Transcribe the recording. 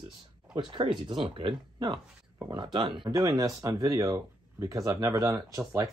Looks crazy, doesn't look good. No, but we're not done. I'm doing this on video because I've never done it just like